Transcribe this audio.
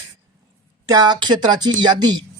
त्या क्षेत्राची यादी.